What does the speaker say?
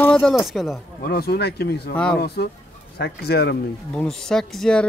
Водолазка lar? Bunisi 12 ming so'm, bunisi 8,5 ming. Bunisi 8,5.